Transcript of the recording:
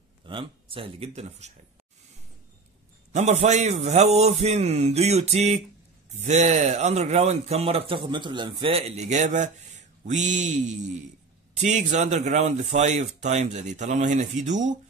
تمام، سهل جدا، ما فيهوش حاجة. Number 5، how often do you take the underground؟ كم مرة بتاخد مترو الأنفاق؟ الإجابة we take the underground 5 times a day. طالما هنا في do.